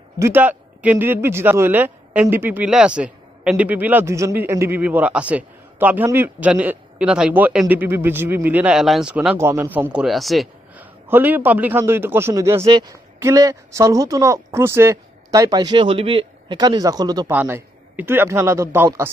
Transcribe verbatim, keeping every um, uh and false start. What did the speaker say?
দুইটা candidate B জিতা হইলে N D P P লাই আছে, N D P P লা দুইজন B N D P P পৰা আছে। তো আপুনি বি জানি কিনা থাকিব, N D P P B J P মিলি না এলায়েন্স কৰি না গভৰ্ণমেণ্ট ফৰ্ম কৰি আছে। হ'লে পাব্লিক খান এইটো কুৱেশ্যন সুধি আছে, কেলে চালহুতুনো ক্ৰুচে তাই পাইছে, হ'লে বি হেকানি জাখলতো পা নাই? এইটোৱে আপোনাৰ ডাউট আছে।